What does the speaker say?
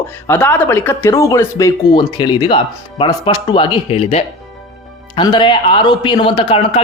ಅದಾದ ಬಳಿಕ ತೆರವುಗೊಳಿಸಬೇಕು ಅಂತ ಹೇಳಿ ಇದೀಗ ಬಹಳ ಸ್ಪಷ್ಟವಾಗಿ ಹೇಳಿದೆ. ಅಂದರೆ ಆರೋಪಿ ಎನ್ನುವಂಥ ಕಾರಣಕ್ಕಾಗಿ.